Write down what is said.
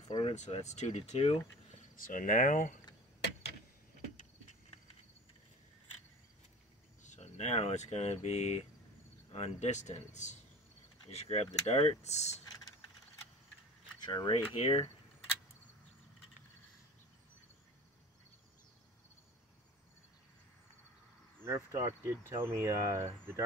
Performance, so that's 2 to 2. So now it's going to be on distance. You just grab the darts, which are right here. NerfTalk did tell me the